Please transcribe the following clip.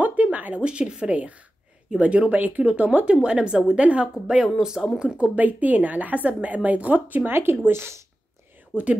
على وش الفراخ. يبقى دي ربع كيلو طماطم، وأنا مزوده لها كوباية ونص أو ممكن كوبايتين على حسب ما يتغطي معاكي الوش.